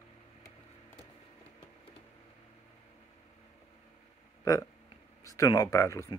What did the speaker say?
But still not a bad looking